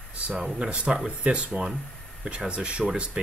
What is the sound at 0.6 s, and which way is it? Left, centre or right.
Speech, right.